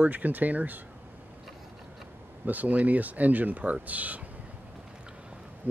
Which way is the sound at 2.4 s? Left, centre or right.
Right.